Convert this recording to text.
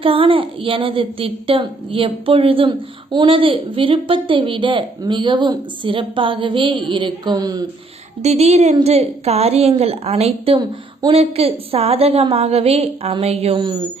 உனக்கான எனது திட்டம் எப்பொழுதும் உனது விருப்பத்தை விட மிகவும் சிறப்பாகவே இருக்கும். திடீரென்று காரியங்கள் அனைத்தும் உனக்கு சாதகமாகவே அமையும்.